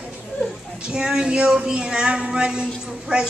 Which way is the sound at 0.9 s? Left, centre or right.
Centre.